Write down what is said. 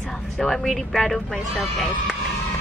So, I'm really proud of myself, guys.